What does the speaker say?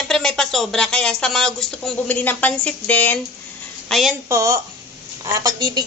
Siyempre may pasobra, kaya sa mga gusto pong bumili ng pansit din, ayan po, pagbibigyan.